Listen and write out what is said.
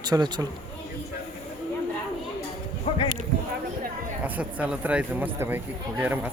चलो चलो, असंच चालत राहायचं मस्तपैकी खोडियार.